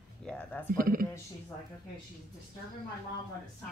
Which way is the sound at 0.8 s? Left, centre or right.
Right.